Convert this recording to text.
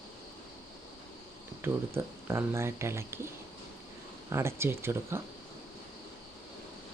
ഇട്ട് കൊടുത്ത് നന്നായിട്ട് ഇളക്കി അടച്ച് വെച്ച് കൊടുക്കാം.